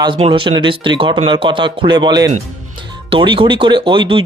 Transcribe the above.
আজমল হোসেনের স্ত্রী ঘটনার কথা খুলে বলেন। তড়িঘড়ি করে ওই দুই